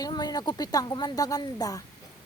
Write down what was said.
Mo yung nagupitan, gumanda-ganda.